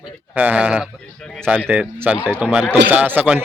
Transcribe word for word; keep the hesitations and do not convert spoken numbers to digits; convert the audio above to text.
हां हां हां चालतंय चालतंय. तुम्हाला तुमचा असा.